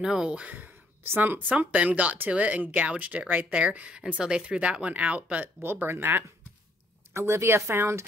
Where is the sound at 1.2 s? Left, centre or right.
Right.